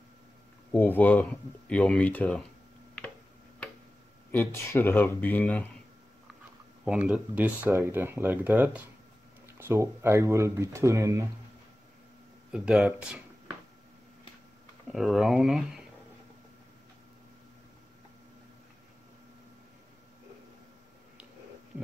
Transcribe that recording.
over your meter. It should have been on this side like that. So I will be turning that around.